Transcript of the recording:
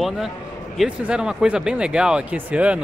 E eles fizeram uma coisa bem legal aqui esse ano.